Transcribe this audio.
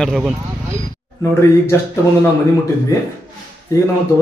ಹೋಗೋಣ. ನೋಡ್ರಿ, ಈಗ ಜಸ್ಟ್ ಬಂದು ನಾವು ಮನೆ ಮುಟ್ಟಿದ್ವಿ. ಈಗ ನಾವು.